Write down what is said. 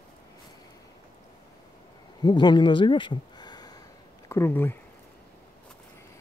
Углом не назовешь, он круглый.